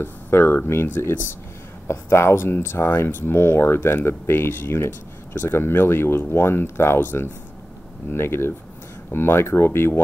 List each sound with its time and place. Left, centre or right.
0.0 s speech: left
1.9 s speech: left